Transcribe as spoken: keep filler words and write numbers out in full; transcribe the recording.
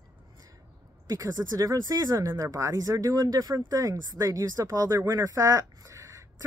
Because it's a different season and their bodies are doing different things. They'd used up all their winter fat.